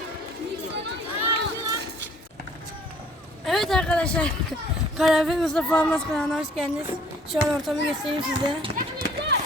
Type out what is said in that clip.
Evet arkadaşlar. Karanfil Mustafa Almaz kanalına hoş geldiniz. Şu an ortamı göstereyim size.